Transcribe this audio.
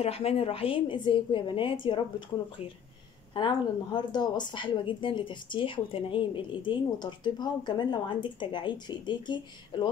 الرحمن الرحيم. ازيكم يا بنات؟ يا رب تكونوا بخير. هنعمل النهارده وصفه حلوة جدا لتفتيح وتنعيم الايدين وترطيبها، وكمان لو عندك تجاعيد في ايديكي.